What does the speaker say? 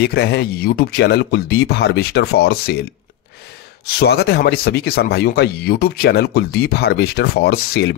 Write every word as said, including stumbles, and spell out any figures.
देख रहे हैं YouTube channel Kuldeep harvester for sale. स्वागत है हमारे सभी किसान भाइयों का YouTube channel Kuldeep harvester for sale.